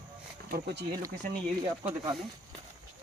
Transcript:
और कुछ ये लोकेशन है, ये भी आपको दिखा दूँ।